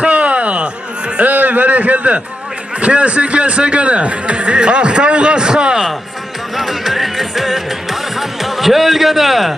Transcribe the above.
Ей, бәрекелді. Келсін, келсін кәне. Ақтау қасқа. Келгені.